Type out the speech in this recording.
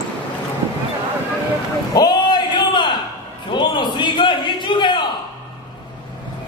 おーい龍馬、今日のスイカは冷えちゅうかよ。